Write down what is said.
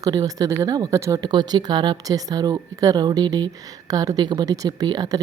వస్తుంది కదా, ఒక చోటుకు వచ్చి కారు ఆఫ్ చేస్తారు. ఇక రౌడీని కారు దిగమని చెప్పి అతని.